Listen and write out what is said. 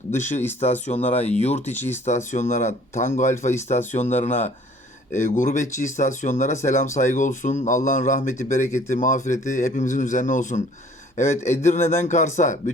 Dışı istasyonlara, yurt içi istasyonlara, Tango Alfa istasyonlarına, gurbetçi istasyonlara selam saygı olsun. Allah'ın rahmeti, bereketi, mağfireti hepimizin üzerine olsun. Evet, Edirne'den Kars'a.